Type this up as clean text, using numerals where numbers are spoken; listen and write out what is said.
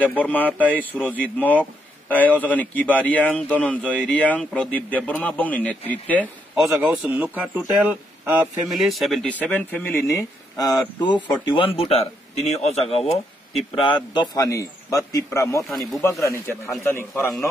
Debbarma tai Surojit Mok tai o jagani Kiba Reang, Dhananjay Reang, Pradip Debbarma bongni netritwe o jagao chwng nukha total family 77 family ni 241 voter tini o jagao Tipra dophani ba Tipra Mothani bubagrani je thansani khorangno.